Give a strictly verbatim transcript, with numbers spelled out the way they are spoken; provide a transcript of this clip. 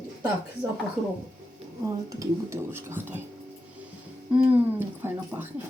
Так, запах року. О, такий в бутилочках той. Ммм, як файно пахне.